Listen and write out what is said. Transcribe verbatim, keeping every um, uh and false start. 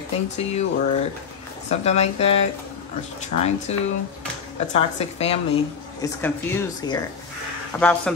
To you or something like that, or trying to. A toxic family is confused here about some.